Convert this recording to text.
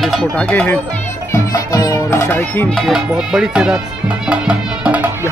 Report आ गए हैं और शायकीन की एक बहुत बड़ी तादाद।